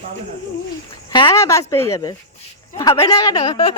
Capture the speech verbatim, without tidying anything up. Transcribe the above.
হ্যাঁ হ্যাঁ, বাস পেয়ে যাবে, পাবে না কেন?